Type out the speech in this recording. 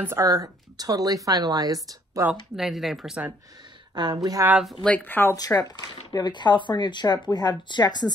Are totally finalized. Well, 99%. We have Lake Powell trip. We have a California trip. We have Jackson.